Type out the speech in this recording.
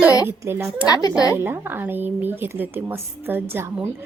घेतलेला होता प्यायला आणि मी घेतले होते मस्त जामून.